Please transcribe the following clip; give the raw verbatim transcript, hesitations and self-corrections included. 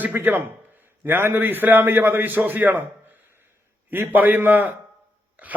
നശിപ്പിക്കണം. ഞാനൊരു ഇസ്ലാമിക മതവിശ്വാസിയാണ്. ഈ പറയുന്ന.